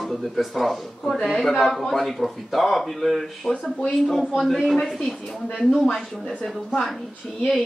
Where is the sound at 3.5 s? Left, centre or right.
Centre.